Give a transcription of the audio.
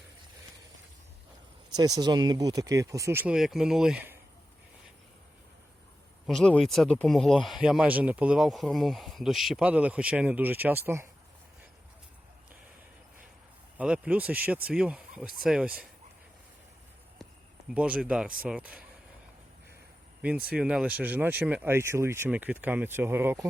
Цей сезон не був такий посушливий, як минулий. Можливо, і це допомогло. Я майже не поливав хурму, дощі падали, хоча й не дуже часто. Але плюс ще цвів ось цей ось Божий дар сорт. Він цвів не лише жіночими, а й чоловічими квітками цього року.